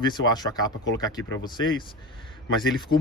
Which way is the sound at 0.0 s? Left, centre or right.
Centre.